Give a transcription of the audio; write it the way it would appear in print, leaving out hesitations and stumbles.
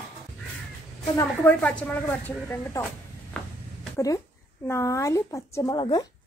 അപ്പം നമുക്ക് പോയി പച്ചമുളക് പറിച്ചെടുക്കാം കേട്ടോ. ഒരു 4 പച്ചമുളക്.